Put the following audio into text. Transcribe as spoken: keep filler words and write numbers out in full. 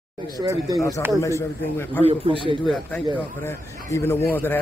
Make sure everything was I tried to make sure everything went perfect. We appreciate that. Thank yeah. y'all for that. Even the ones that had.